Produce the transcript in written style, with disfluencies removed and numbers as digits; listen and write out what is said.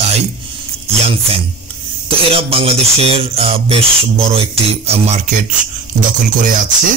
ইয়াংফ্যাং। তো এরা বাংলাদেশের বেশ বড় একটি মার্কেট দখল করে আছে।